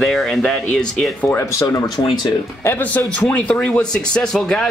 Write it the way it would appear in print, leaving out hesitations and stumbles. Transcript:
There, and that is it for episode number 22. Episode 23 was successful, guys.